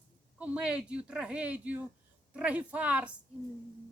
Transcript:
Комедію, трагедію, трагіфарс.